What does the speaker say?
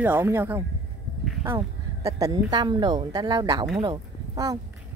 Lộn nhau không? Không, ta tịnh tâm đồ, người ta lao động đồ, phải không?